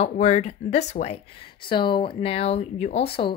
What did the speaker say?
Outward this way. So now you also